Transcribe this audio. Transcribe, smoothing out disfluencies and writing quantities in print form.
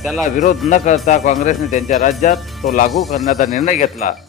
त्याला विरोध न करता काँग्रेसने त्यांच्या राज्यात तो लागू करण्याचा निर्णय घेतला.